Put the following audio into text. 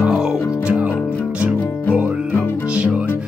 Bow down to pollution.